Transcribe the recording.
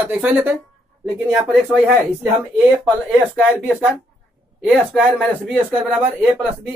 तो x Y लेते हैं, लेकिन यहाँ पर एक्स वाई है, इसलिए हम a square b square, a square minus b square बराबर ए प्लस बी।